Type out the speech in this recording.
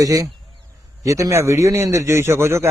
છે, જે તમે આ વિડીયોની અંદર જોઈ શકો છો કે.